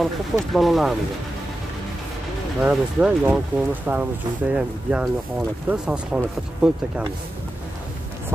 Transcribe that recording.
Qilib qo'yishdi ballonlarimizni. Mana do'stlar, yon ko'rinishlarimiz juda ham ideal holatda, soz holatda qilib qo'yibdi akamiz.